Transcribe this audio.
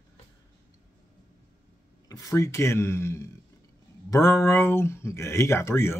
Freaking Burrow. Yeah, he got 3 of